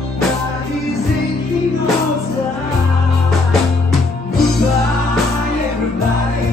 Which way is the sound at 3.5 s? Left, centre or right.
Centre.